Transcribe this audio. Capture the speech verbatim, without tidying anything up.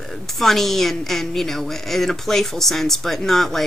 funny and, and you know, in a playful sense, but not like